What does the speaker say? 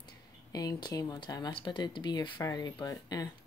And came on time. I expected it to be here Friday, but eh.